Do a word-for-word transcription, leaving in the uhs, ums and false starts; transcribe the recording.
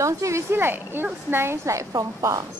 Long sleeve, you see, like it looks nice like from far.